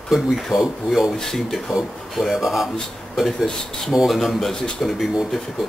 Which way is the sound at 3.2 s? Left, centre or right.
Centre.